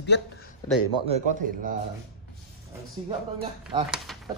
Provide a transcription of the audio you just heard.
Tiết để mọi người có thể là suy ngẫm đâu nhá.